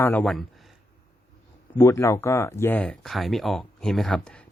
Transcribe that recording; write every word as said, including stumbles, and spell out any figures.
ละวัน บูธเราก็แย่ขายไม่ออกเห็นไหมครับ